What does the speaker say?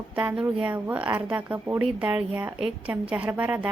तांदूळ घ्या व अर्धा कप उडीद डाळ घ्या, 1 चमचा हरभरा डाळ.